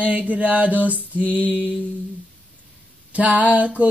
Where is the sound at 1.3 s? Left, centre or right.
Right.